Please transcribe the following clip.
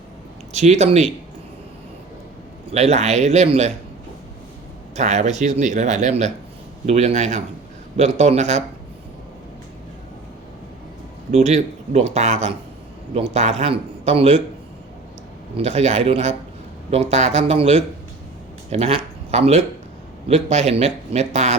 ชี้ตำหนิ หลาย ๆ เล่มเลย ถ่ายเอาไปชี้ตำหนิหลาย ๆ เล่มเลย ดูยังไงอ่ะเบื้องต้นนะครับ ดูที่ดวงตาก่อน ดวงตาท่านต้องลึก ผมจะขยายดูนะครับ ดวงตาท่านต้องลึก เห็นไหมฮะ ความลึก ลึกไปเห็นเม็ดตา